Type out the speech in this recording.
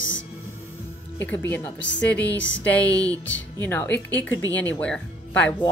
It could be another city, state, you know, it could be anywhere by